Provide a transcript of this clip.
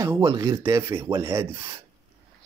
هو الغير تافه والهادف.